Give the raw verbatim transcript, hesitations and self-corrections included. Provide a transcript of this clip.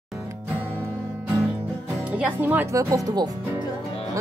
Я снимаю твою кофту, Вов.